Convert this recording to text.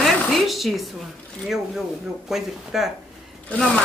Não existe isso. Meu coisa que tá. Eu não.